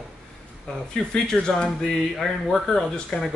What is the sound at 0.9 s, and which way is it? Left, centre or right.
Speech, centre.